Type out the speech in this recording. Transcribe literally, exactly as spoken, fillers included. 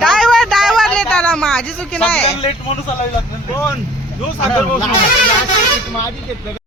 Driver driver late आला, माझी चुकी नाही. लेट म्हणून चालावी लागणार. कोण? जो सागर. माझी.